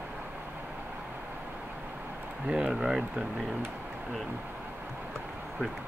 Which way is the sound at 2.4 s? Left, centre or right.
Centre.